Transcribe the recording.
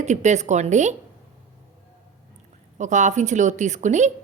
తిప్పేసుకోండి. ఒక half inch లోతు తీసుకుని.